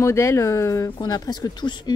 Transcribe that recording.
Modèle qu'on a presque tous eu.